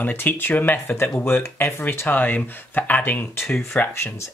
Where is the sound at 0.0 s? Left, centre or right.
Left.